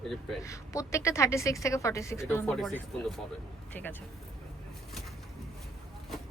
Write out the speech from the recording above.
এই যে প্যান্ট। প্রত্যেকটা 36 থেকে 46 পর্যন্ত। এটা 46 পর্যন্ত পাবেন। ঠিক আছে।